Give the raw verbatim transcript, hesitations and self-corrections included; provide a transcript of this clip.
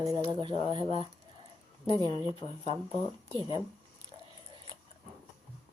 Dlatego, że chyba, no nie wiem, nie powiem wam, bo nie wiem.